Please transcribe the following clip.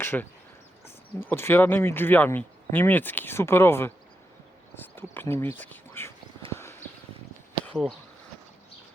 Z otwieranymi drzwiami. Niemiecki, superowy. Stup niemiecki, kuźwa. Tfu.